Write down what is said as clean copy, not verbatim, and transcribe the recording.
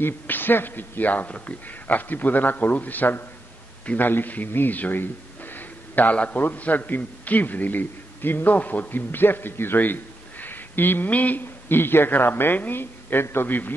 Οι ψεύτικοι άνθρωποι, αυτοί που δεν ακολούθησαν την αληθινή ζωή, αλλά ακολούθησαν την κύβδηλη, την όφο, την ψεύτικη ζωή. Οι μη ηγεγραμμένοι εν το βιβλίο.